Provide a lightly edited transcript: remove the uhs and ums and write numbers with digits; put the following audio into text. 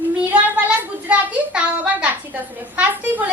মিররওয়ালা গুজরাটি, তাও আবার গাছি তসরে। ফার্স্টেই বলে।